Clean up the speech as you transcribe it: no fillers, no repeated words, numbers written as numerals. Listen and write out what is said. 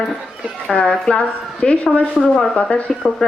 Class যেই সময় শুরু হওয়ার কথা শিক্ষকরা।